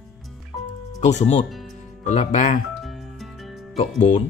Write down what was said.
Câu số 1 đó là 3 cộng 4.